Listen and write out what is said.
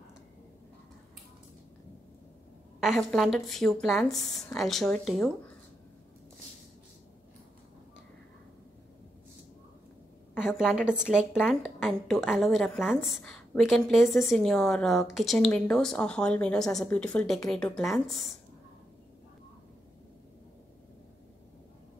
I have planted few plants. I'll show it to you. I have planted a snake plant and two aloe vera plants. We can place this in your kitchen windows or hall windows as a beautiful decorative plants.